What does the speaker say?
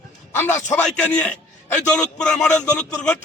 আমরা সবাইকে নিয়ে এই দৌলতপুরের মডেল দৌলতপুর।